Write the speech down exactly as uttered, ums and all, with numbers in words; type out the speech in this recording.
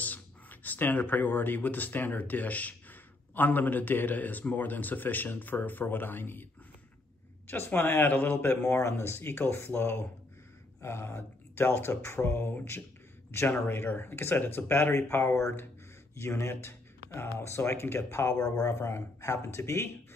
Standard priority with the standard dish. Unlimited data is more than sufficient for, for what I need. Just want to add a little bit more on this EcoFlow uh, Delta Pro generator. Like I said, it's a battery powered unit, uh, so I can get power wherever I happen to be.